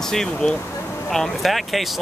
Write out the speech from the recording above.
Conceivable. If that case